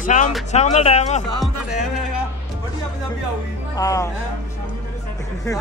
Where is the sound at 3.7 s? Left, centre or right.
Centre.